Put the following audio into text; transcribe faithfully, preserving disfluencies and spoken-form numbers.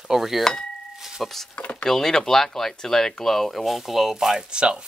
Over here. Whoops. You'll need a black light to let it glow. It won't glow by itself.